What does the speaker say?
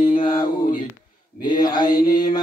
ولد بعين.